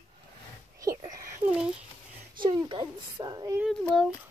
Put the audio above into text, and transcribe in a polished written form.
Here, let me show you guys the side as well.